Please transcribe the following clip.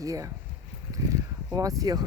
Є. У вас є.